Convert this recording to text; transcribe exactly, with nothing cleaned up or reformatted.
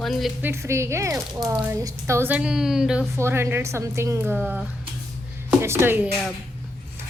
ಒಂದು ಲಿಕ್ವಿಡ್ ಫ್ರೀಗೆ ಎಷ್ಟು thousand four hundred something ಎಷ್ಟೋ.